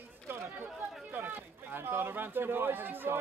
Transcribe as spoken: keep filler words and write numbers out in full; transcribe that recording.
Donna, Donna. And Donna, round to your right hand side.